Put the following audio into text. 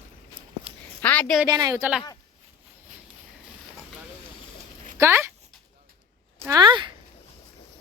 हा देऊ द्या ना येऊ चला. काय हा.